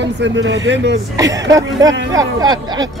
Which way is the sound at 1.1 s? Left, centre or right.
Centre.